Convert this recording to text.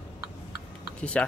谢谢。